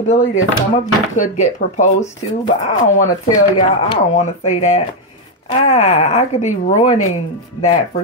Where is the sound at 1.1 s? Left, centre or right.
Left.